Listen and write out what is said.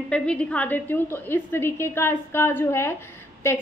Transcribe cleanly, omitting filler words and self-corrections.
पे भी दिखा देती हूँ। तो इस तरीके का इसका जो है।